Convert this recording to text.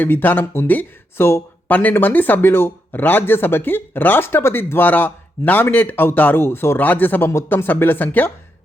విధానం ఉంది. సో 12 మంది సభ్యులు రాజ్యసభకి రాష్ట్రపతి ద్వారా నామినేట్ అవుతారు. సో రాజ్యసభ మొత్తం సభ్యుల సంఖ్య